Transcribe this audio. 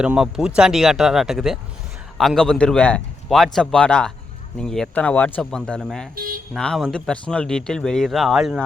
ரொம்ப பூச்சாண்டி காட்டுறாராட்டக்குது. அங்கே வந்துடுவேன், வாட்ஸ்அப் வாடா. நீங்கள் எத்தனை வாட்ஸ்அப் வந்தாலுமே நான் வந்து பர்சனல் டீட்டெயில் வெளியிடுற ஆள்.